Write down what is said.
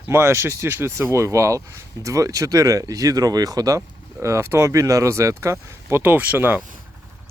Має шестишліцевий вал, 4 гідровихода, автомобільна розетка, потовщена.